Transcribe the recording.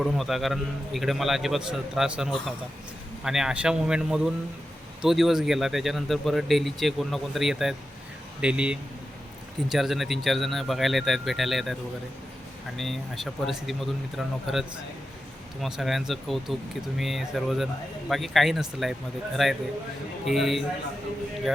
पडून होता, कारण इकडे मला अजिबात त्रास सहन होत नव्हता. आणि अशा मुमेंटमधून तो दिवस गेला. त्याच्यानंतर परत डेलीचे कोण ना कोणतरी येत आहेत, डेली तीन चार जणं, तीन चार जणं बघायला येत आहेत, भेटायला येत आहेत वगैरे. आणि अशा परिस्थितीमधून मित्रांनो, खरंच तुम्हा सगळ्यांचं कौतुक की तुम्ही सर्वजण, बाकी काही नसतं लाईफमध्ये, खरं आहे ते की.